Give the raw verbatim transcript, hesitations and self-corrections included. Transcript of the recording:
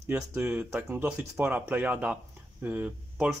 Jest tak no, dosyć spora plejada polskich.